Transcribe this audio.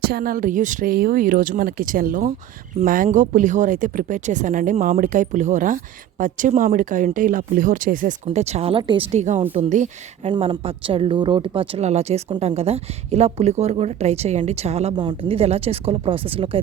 Channel రియు శ్రేయు. ఈరోజు మన కిచెన్లో మ్యాంగో పులిహోర అయితే ప్రిపేర్ చేశానండి. మామిడికాయ పులిహోర. పచ్చి మామిడికాయ ఉంటే ఇలా పులిహోర చేసేసుకుంటే చాలా టేస్టీగా ఉంటుంది. అండ్ మనం పచ్చళ్ళు, రోటి పచ్చళ్ళు అలా చేసుకుంటాం కదా, ఇలా పులిహోర కూడా ట్రై చేయండి, చాలా బాగుంటుంది. ఇది ఎలా చేసుకోవాలో ప్రాసెస్లోకి.